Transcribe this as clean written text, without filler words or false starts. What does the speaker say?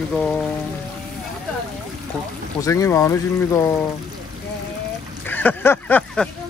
고생이 많으십니다. 네. 지금.